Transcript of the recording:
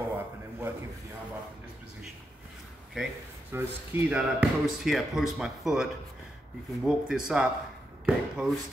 Up and then working for the armbar from this position. Okay, so it's key that I post here, post my foot. You can walk this up, okay, post.